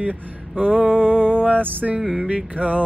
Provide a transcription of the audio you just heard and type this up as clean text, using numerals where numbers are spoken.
Oh, I sing because.